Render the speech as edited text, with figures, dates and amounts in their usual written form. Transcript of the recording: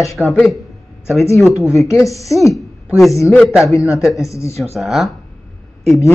Kanpe. Sa vle di yo twouve ke si Présumé ta vin nan tèt enstitisyon sa a, ebyen.